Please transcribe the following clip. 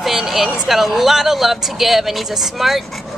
And he's got a lot of love to give, and he's a smart,